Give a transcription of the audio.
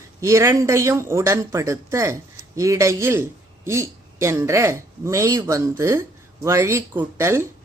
இரண்டையும் உடன்படுத்த இடையில் இ என்ற மெய் வந்து வழி கூட்டல்.